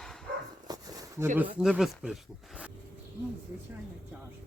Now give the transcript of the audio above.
Небезпечно. Ну, звичайно, тяжко.